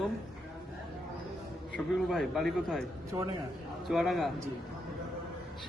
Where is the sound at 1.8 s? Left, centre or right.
Centre.